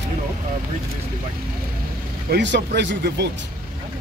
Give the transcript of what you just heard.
Bridge this divide. Were you surprised with the vote?